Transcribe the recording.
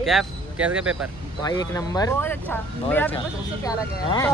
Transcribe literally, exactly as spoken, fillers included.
क्या कैसे गया पेपर? भाई एक नंबर, बहुत अच्छा, मेरा बहुत अच्छा। पेपर सबसे प्यारा गया है।